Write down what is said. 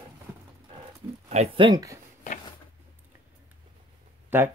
I think that